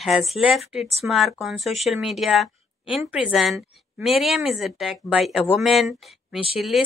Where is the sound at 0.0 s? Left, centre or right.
Centre.